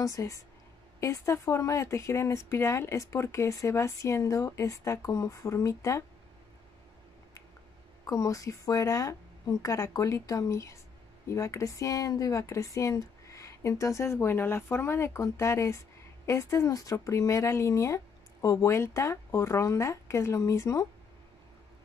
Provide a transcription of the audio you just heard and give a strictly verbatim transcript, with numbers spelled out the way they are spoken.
Entonces, esta forma de tejer en espiral es porque se va haciendo esta como formita, como si fuera un caracolito, amigas. Y va creciendo y va creciendo. Entonces, bueno, la forma de contar es, esta es nuestra primera línea, o vuelta, o ronda, que es lo mismo.